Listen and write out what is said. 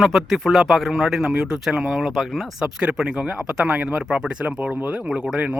பற்றி ஃபுல்லாக பார்க்குற முன்னாடி நம்ம யூடியூப் சேனல் முதல்ல பார்க்குறீங்கன்னா சப்ஸ்கிரைப் பண்ணிக்கோங்க. அப்போ தான் நாங்கள் இந்த மாதிரி ப்ராப்பர்ட்டிஸ் எல்லாம் போடும்போது உங்களுக்கு உடனே.